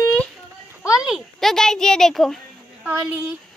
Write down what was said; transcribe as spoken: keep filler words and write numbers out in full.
ओली। तो गाइस ये देखो। ओली।